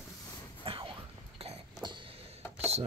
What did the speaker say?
Ow. Okay. So.